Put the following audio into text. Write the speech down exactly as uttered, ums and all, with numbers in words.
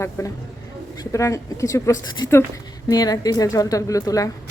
লাগবে না। সুতরাং কিছু প্রস্তুতি তো নিয়ে রাখতেই হয়, জল টলগুলো তোলা।